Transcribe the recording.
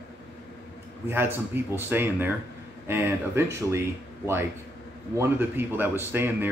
We had some people staying there, and eventually, like, one of the people that was staying there